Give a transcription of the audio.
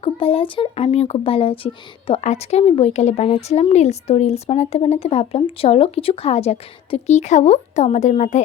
খুব ভালো আছো আর আমিও খুব ভালো আছি। তো আজকে আমি বৈকালে বানাচ্ছিলাম রিলস। তো রিলস বানাতে বানাতে ভাবলাম চলো কিছু খাওয়া যাক। তো কী খাবো? তো আমাদের মাথায়